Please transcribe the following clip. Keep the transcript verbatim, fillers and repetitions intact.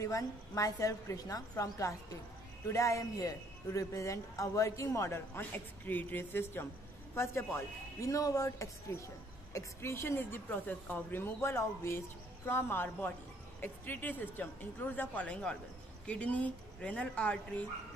Everyone, myself Krishna from class eight. Today I am here to represent a working model on excretory system. First of all, we know about excretion. Excretion is the process of removal of waste from our body. Excretory system includes the following organs: kidney, renal artery,